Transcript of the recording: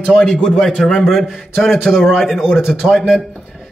Tidy, good way to remember it. Turn it to the right in order to tighten it.